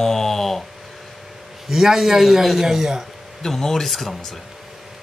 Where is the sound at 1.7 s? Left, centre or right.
Centre.